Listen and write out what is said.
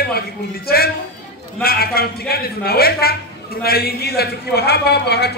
Wa kikundi chenu na akaunti gani tunaweka, tunaingiza tukiwa hapa hapa wakati.